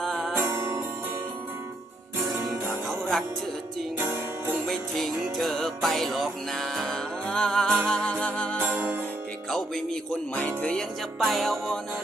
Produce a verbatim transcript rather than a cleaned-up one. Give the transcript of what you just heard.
ก ถ้าเขารักเธอจริง คงไม่ทิ้งเธอไปหรอกนะ แค่เขาไปมีคนใหม่เธอยังจะไปเอาวนะ